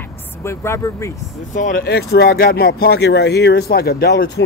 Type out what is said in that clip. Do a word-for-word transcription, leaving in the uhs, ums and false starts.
With Robert Reese. It's all the extra I got in my pocket right here. It's like a dollar twenty.